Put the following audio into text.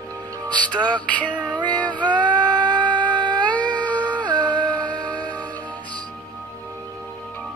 Stuck in reverse.